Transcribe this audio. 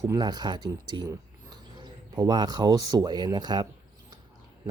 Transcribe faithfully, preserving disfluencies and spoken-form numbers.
คุ้มราคาจริงๆ เพราะว่าเขาสวยนะครับ